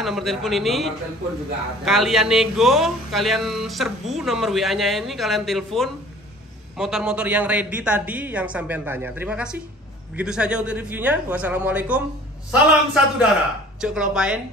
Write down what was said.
Nomor telepon ini. Nomor telepon juga ada. Kalian nego, kalian serbu nomor WA-nya ini, kalian telepon motor-motor yang ready tadi yang sampean tanya. Terima kasih. Begitu saja untuk reviewnya. Wassalamualaikum. Salam satu darah. Cuk Klopain.